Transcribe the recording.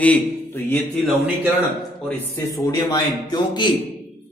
तो ये थी लवणीकरण, और इससे सोडियम आयन, क्योंकि